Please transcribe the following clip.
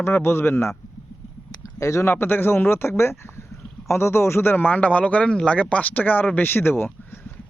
আপনারা বুঝবেন না। এই জন্য আপনাদের কাছে অনুরোধ থাকবে, অন্তত ওষুধের মানটা ভালো করেন, লাগে 5 টাকা আরও বেশি দেবো।